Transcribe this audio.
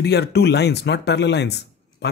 are two lines, not parallel lines.